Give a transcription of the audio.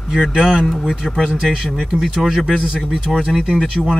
you're done with your presentation. It can be towards your business, it can be towards anything that you want.